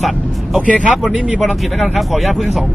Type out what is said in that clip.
สัตว์โอเคครับ วันนี้มีบอลอังกฤษแล้วกันครับ ขออนุญาตพูดแค่สอง